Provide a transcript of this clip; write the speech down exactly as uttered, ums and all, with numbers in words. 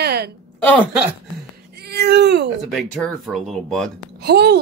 Oh. Ew. That's a big turd for a little bug. Holy.